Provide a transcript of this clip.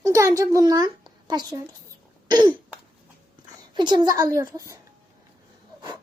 İlk önce bundan başlıyoruz. Fırçamızı alıyoruz.